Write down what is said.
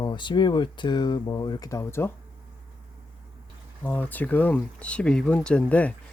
11V 뭐 이렇게 나오죠. 지금 12분째인데.